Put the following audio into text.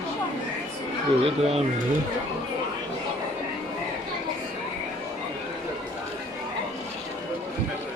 Böyle devam ediyor.